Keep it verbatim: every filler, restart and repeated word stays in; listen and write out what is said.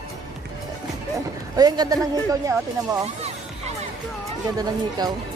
Uy, ang ganda ng hikaw niya. Oh, tingnan mo. Oh. Ang ganda ng hikaw.